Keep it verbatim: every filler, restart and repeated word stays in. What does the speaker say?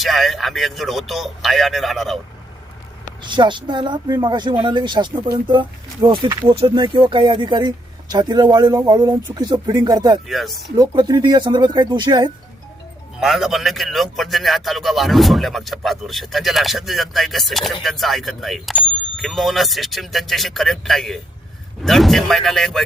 आहे. आम्ही एकजूट होतो, आहे आणि राहणार आहोत. शासनाला तुम्ही मगाशी म्हणाले की शासनापर्यंत व्यवस्थित पोहोचत नाही किंवा काही अधिकारी छातीला वाळू लावून वाळू लावून चुकीचं फिडिंग करतात. येस. लोकप्रतिनिधी या संदर्भात काही दोषी आहेत? माझं म्हणणं की लोकप्रतिनिधी हा तालुका वाऱ्यावर सोडल्या मागच्या पाच वर्ष. त्यांच्या लक्षात येत नाही की सिस्टम त्यांचं ऐकत नाही, किंबहुना सिस्टीम त्यांच्याशी कनेक्ट नाहीये. दर तीन महिन्याला एक.